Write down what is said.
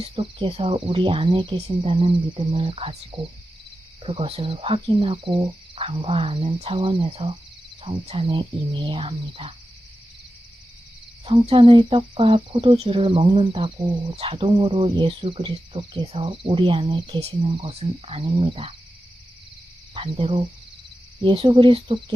그리스도께서 우리 안에 계신다는 믿음을 가지고 그것을 확인하고 강화하는 차원에서 성찬에 임해야 합니다. 성찬의 떡과 포도주를 먹는다고 자동으로 예수 그리스도께서 우리 안에 계시는 것은 아닙니다. 반대로 예수 그리스도께서